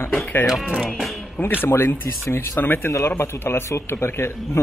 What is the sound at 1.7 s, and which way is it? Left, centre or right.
Speech, left.